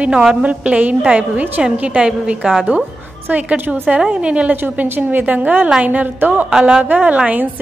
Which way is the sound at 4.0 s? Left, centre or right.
Right.